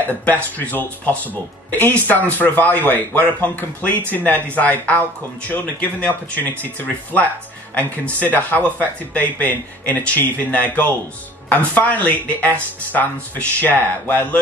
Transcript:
The best results possible. The E stands for evaluate, where upon completing their desired outcome, children are given the opportunity to reflect and consider how effective they've been in achieving their goals. And finally, the S stands for share, where